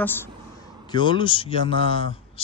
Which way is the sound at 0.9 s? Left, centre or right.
Centre.